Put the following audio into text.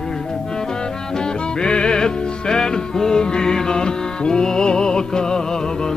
Myös metsän huminan huokavan.